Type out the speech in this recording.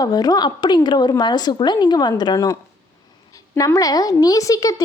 வரும் அப்படிங்கிற ஒரு மனசுக்குள்ளே நீங்கள் வந்துடணும். நம்மளை நேசிக்க.